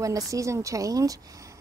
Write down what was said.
When the season change.